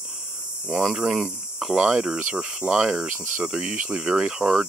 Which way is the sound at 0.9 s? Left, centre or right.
Centre.